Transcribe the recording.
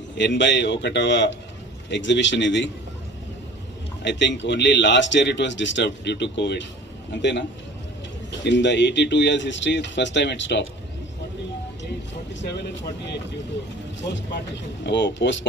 81వ exhibition ఇది. I think only last year it was disturbed due to COVID, అంతేనా? In the 82 years history, first time it stopped. 48, 47 and 48 due to post partition. Oh, post.